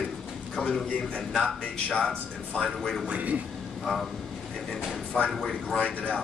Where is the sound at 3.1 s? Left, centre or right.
Right.